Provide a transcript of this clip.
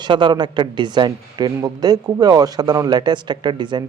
অসাধারণ একটা ডিজাইন এর মধ্যে খুবই অসাধারণ লেটেস্ট একটা ডিজাইন।